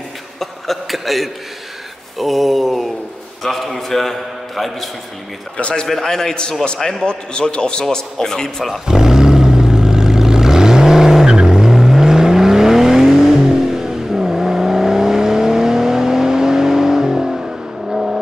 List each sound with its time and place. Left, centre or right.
0.4 s a sound: centre
2.1 s a man's voice: centre
5.6 s a man's voice: left
5.9 s a man's voice: centre
6.8 s a man's voice: centre
7.1 s a man's voice: left
8.8 s vehicle: centre